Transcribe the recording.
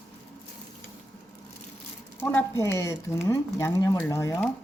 혼합해 둔 양념을 넣어요.